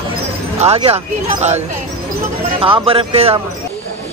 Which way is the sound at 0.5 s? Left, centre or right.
Right.